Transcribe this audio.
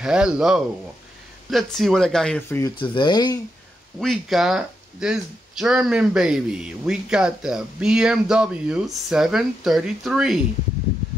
Hello. Let's see what I got here for you today. We got this German baby. We got the BMW 733.